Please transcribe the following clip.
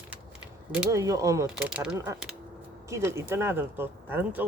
내가 이거 오면 또 다른 기존 있던 아들은 또 다른 쪽.